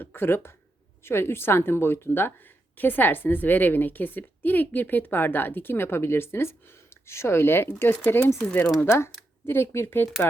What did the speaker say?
Kırıp şöyle 3 santim boyutunda kesersiniz, verevine kesip direkt bir pet bardağı dikim yapabilirsiniz. Şöyle göstereyim sizlere onu da. Direkt bir pet bardağı.